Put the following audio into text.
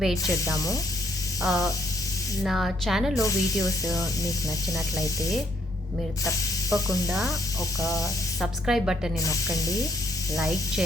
Wait చేద్దాము. నా ఛానల్లో వీడియోస్ మీకు నచ్చినట్లయితే మీరు తప్పకుండా ఒక సబ్స్క్రైబ్ బటన్ని నొక్కండి, లైక్ చేయండి.